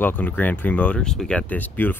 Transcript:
Welcome to Grand Prix Motors. We got this beautiful